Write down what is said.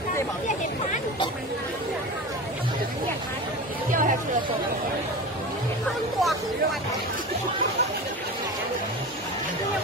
掉下去了。